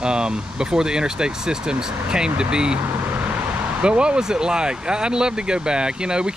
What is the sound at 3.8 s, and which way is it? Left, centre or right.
Speech, right.